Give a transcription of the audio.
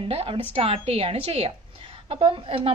അവിടെ സ്റ്റാർട്ട് ചെയ്യാണ് ചെയ്യുക. അപ്പം.